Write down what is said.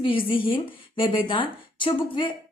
Bir zihin ve beden çabuk ve